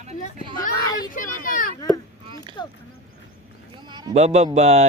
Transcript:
Bye bye.